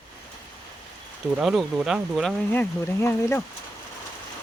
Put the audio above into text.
ดูดเอาลูกดูดเอาดูดเอาแห้งๆดูดแห้งๆเลยเร็ว